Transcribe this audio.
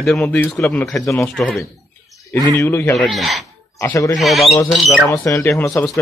খাদ্যের মধ্যে ইউজ করলে আপনার খাদ্য নষ্ট হবে। এই জিনিসগুলো খেয়াল রাখবেন। আশা করি সবাই ভালো আছেন। যারা আমার চ্যানেলটি এখনো সাবস্ক্রাইব